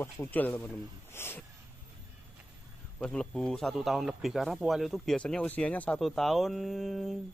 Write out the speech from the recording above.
Wah, ucul teman-teman. Wes mlebu 1 tahun lebih, karena puali itu biasanya usianya 1 tahun.